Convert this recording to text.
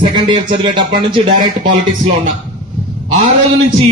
Second year చదివేటప్పటి నుంచి direct politics లో ఉన్నా. ఆ రోజు నుంచి.